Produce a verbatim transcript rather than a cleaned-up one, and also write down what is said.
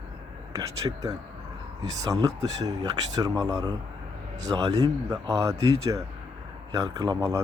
Gerçekten insanlık dışı yakıştırmaları, zalim ve adice yargılamaları.